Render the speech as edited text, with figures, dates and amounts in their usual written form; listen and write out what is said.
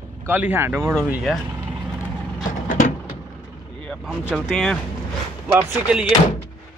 कल ही hand over हुई है। ये अब हम चलते हैं वापसी के लिए।